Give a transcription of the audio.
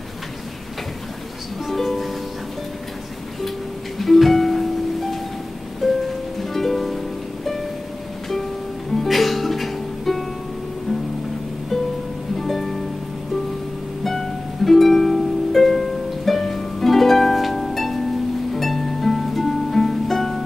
(no speech)